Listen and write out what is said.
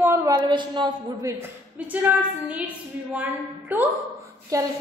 Or valuation of goodwill, which are needs we want to calculate.